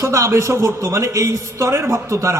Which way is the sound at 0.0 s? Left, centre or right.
Right.